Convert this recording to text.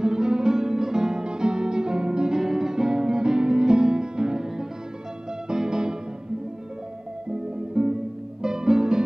(no speech)